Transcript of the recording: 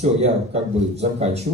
Все, я как бы заканчиваю.